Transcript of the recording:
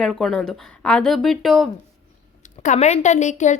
ಕೇಳ್ಕೊಳೋದು. ಅದು ಬಿಟ್ಟು ಕಮೆಂಟಲ್ಲಿ ಕೇಳ್ತಾ.